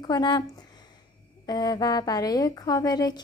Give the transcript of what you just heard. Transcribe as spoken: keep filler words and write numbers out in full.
کنم و برای کاور.